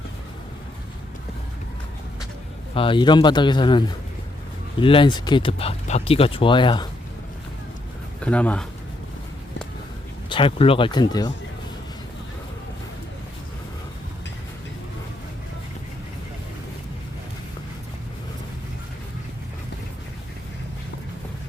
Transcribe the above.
아, 이런 바닥에서는 인라인 스케이트 바퀴가 좋아야 그나마 잘 굴러갈 텐데요.